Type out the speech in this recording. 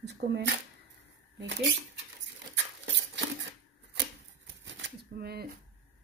इसको मैं लेके इसको मैं।